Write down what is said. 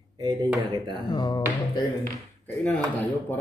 Kainin niya kita. Oo. Kainan na tayo para.